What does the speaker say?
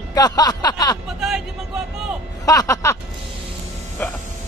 Patay, di magwapo.